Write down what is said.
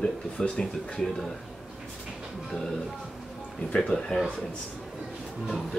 The first thing to clear the infected hairs and.